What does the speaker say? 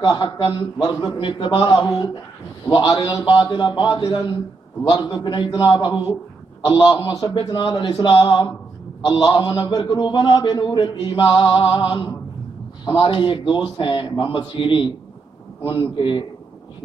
हक्कन वर्ज़ुक़नी इत्तिबाअहु व अरिनल बातिला बातिलन वर्ज़ुक़नी इज्तिनाबहु। अल्लाहुम्मा सब्बितना अलल इस्लाम, अल्लाहुम्मा नव्विर कुलूबना बिनूरिल ईमान। हमारे एक दोस्त हैं मोहम्मद शीरी, उनके।